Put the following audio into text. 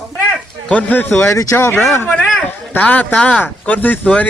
คนสวยๆ นี่ชอบนะ ตา ตา คนสวยๆ